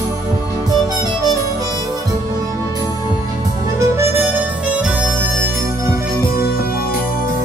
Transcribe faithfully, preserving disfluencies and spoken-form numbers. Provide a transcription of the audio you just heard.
(no speech)